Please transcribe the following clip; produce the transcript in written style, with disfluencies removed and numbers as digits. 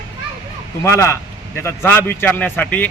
तुम्हाला त्याचा जाब विचारण्यासाठी.